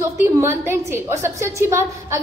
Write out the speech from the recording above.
Of the month end sale. और सबसे अच्छी बात,